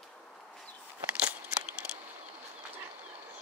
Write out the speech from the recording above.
(no speech)